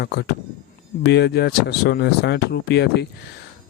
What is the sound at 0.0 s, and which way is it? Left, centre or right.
Speech, left.